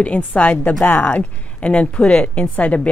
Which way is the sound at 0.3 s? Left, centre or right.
Left.